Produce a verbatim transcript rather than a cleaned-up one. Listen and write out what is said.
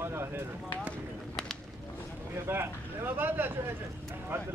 What a hitter. Get back.